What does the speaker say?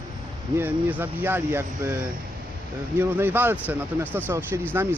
Nie zabijali jakby w nierównej walce, natomiast to, co chcieli z nami